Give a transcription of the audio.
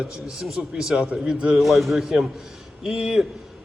750 від Life Biochem. І